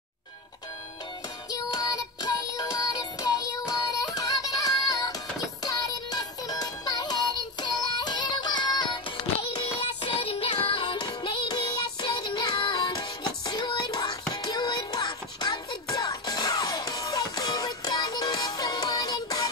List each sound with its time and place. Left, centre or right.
1.5 s music: left
13.8 s music: left